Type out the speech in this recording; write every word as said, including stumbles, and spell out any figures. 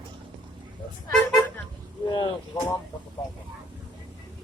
Nie, załamka totalna.